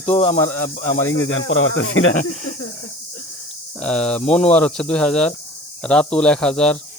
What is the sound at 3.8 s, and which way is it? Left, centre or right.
Speech, centre.